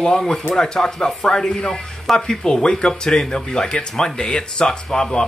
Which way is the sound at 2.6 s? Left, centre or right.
Left.